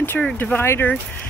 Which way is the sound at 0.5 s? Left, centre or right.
Left.